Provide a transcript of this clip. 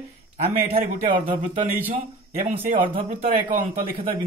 ଆମେ ଏଠାରେ ଗୋଟିଏ ଅର୍ଦ୍ଧବୃତ୍ତ ନେଇଛୁ ଏବଂ ସେଇ ଅର୍ଦ୍ଧବୃତ୍ତର ଏକ ଅନ୍ତର୍ଲିଖିତ।